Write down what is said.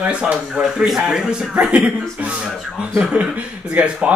I saw him wear three hats for Supreme. This guy's.